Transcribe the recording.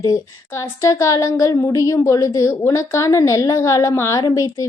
கஷ்ட காலங்கள் முடியும் பொழுது உனக்கான நல்ல காலம் ஆரம்பித்து.